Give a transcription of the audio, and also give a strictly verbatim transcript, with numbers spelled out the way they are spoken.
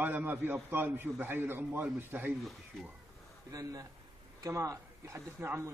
طالما في ابطال مشوا بحي العمال مستحيل يخشوها. إذا كما يحدثنا عمو.